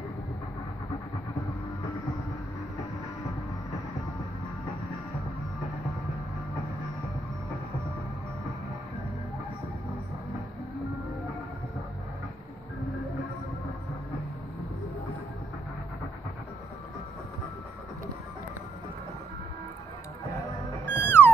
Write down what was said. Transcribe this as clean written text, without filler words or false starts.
(no speech)